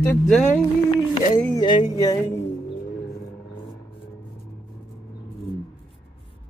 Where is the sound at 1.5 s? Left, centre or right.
Centre.